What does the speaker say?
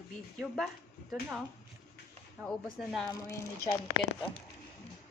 Video ba? Ito na oh. Naubos na namin ni John Kent oh.